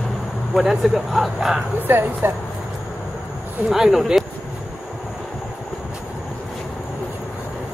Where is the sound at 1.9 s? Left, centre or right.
Right.